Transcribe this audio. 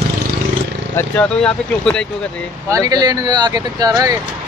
अच्छा, तो यहाँ पे क्यों खुदाई क्यों कर रही है? पानी के लेन आगे तक जा रहा है।